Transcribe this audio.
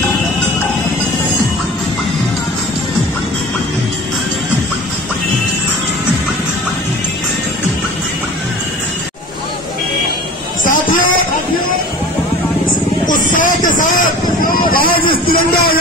साथियों, उत्साह के साथ आज इस तिरंगा।